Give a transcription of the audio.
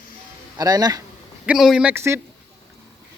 อะไรนะ กนุยแม็กซิส